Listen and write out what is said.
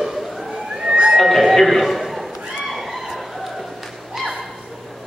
Okay, here we go.